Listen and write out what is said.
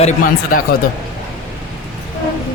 गरीब माणसं दाखवतो.